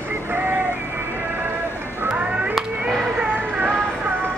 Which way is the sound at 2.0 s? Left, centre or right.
Right.